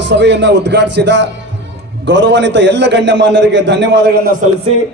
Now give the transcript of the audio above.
ಸಭೆಯನ್ನು ಉದ್ಘಾಟಿಸಿದ ಗೌರವಾನ್ವಿತ ಎಲ್ಲ ಗಣ್ಯಮಾನ್ಯರಿಗೆ ಧನ್ಯವಾದಗಳನ್ನು ಸಲ್ಲಿಸಿ.